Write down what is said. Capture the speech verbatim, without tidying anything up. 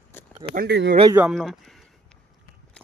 Continue રહેજો આમનો.